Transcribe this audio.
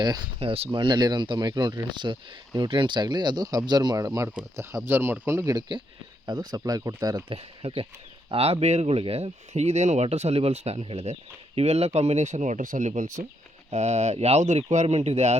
ಮಣ್ಣಲ್ಲಿರೋಂಥ micronutrients, nutrients ಆಗಲಿ ಅದು observe ಮಾಡ್ಕೊಳುತ್ತೆ. Observe ಮಾಡಿಕೊಂಡು ಗಿಡಕ್ಕೆ ಅದು ಸಪ್ಲೈ ಕೊಡ್ತಾ ಇರುತ್ತೆ. ಓಕೆ, ಆ ಬೇರುಗಳಿಗೆ ಇದೇನು ವಾಟರ್ ಸಾಲ್ಯುಬಲ್ಸ್ ನಾನು ಹೇಳಿದೆ, ಇವೆಲ್ಲ ಕಾಂಬಿನೇಷನ್ ವಾಟರ್ ಸಾಲ್ಯುಬಲ್ಸು ಯಾವುದು ರಿಕ್ವೈರ್ಮೆಂಟ್ ಇದೆ ಆ.